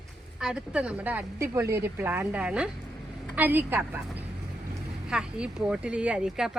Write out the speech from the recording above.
അടുത്ത നമ്മുടെ അടിപൊളി ഒരു പ്ലാന്റ് ആണ് അരിക്കാപ്പ. ഈ പോട്ടിൽ ഈ അരിക്കാപ്പ.